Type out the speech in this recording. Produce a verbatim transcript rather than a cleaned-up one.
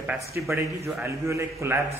Capacity बढ़ेगी, जो alveoli collapse.